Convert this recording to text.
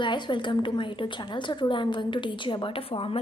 Guys, welcome to my YouTube channel. So today I'm going to teach you about a formal